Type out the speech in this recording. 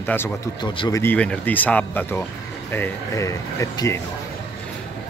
Soprattutto giovedì, venerdì, sabato è pieno.